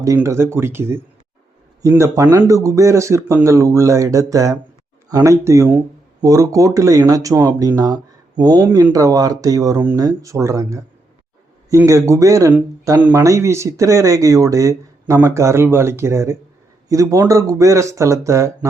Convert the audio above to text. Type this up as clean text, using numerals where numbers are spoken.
அப்படின்றத குறிக்குது. இந்த 12 குபேர சிற்பங்கள் உள்ள இடத்த அனைத்தையும் ஒரு கோட்டில் இணைச்சோம் அப்படின்னா ஓம் என்ற வார்த்தை வரும்னு சொல்கிறாங்க. இங்கே குபேரன் தன் மனைவி சித்திரரேகையோடு நமக்கு அருள்பாலிக்கிறாரு. இது போன்ற குபேர ஸ்தலத்தை.